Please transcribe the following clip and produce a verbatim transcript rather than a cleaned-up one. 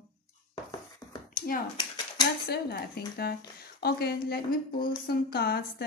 Yeah, that's it. I think that, okay, let me pull some cards.